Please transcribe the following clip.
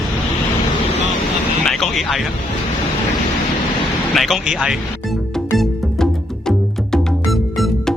ไหนกล้อง AI ฮะ ไหนกล้อง AI